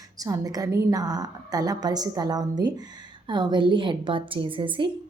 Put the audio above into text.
So అందుకని నా తల పరిస్థితి అలా ఉంది. వెళ్ళి హెడ్ బాత్ చేసేసి.